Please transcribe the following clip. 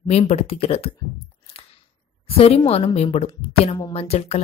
மேம்படுத்துகிறது. செரிமானம் மேம்படும். தினமும் மஞ்சள் கலந்த